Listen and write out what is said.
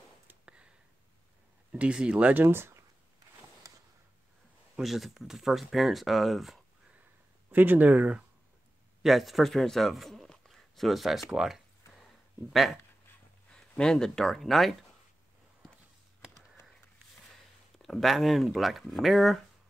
DC Legends, which is the first appearance of featuring their, yeah, it's the first appearance of Suicide Squad. Batman the Dark Knight, Batman Black Mirror.